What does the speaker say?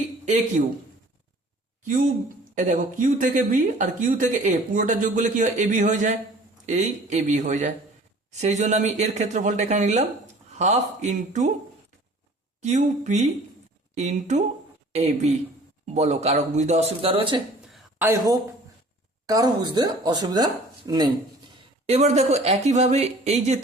এ Q, Q, এ দেখো, Q থেকে B আর Q থেকে এ পুরোটা যোগ করলে কি হয়? এ বি হয়ে যায়। এই এ বি হয়ে যায়। সেই জন্য আমি এর ক্ষেত্রফলটা এখানে নিলাম half into QP into AB। বলো, কারো বুঝতে অসুবিধা রয়েছে? I hope কারো বুঝতে অসুবিধা নেই। এবার দেখো, একইভাবে এই যে।